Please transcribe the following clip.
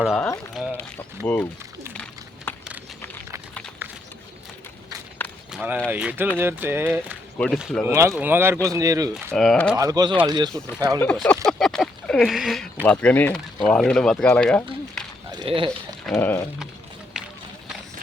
అబ్బో. మన ఎయిర్టెల్ చేరితే కోటీశ్వరులు. ఉమాగారి కోసం చేయరు, వాళ్ళ కోసం వాళ్ళు చేసుకుంటారు, ఫ్యామిలీ కోసం. బతకని వాళ్ళు కూడా బతకాలగా. అదే. ఆ.